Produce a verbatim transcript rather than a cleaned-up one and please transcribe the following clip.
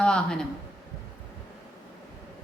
വാഹനം.